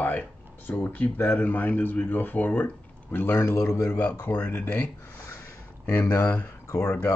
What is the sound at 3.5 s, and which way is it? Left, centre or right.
Speech, left.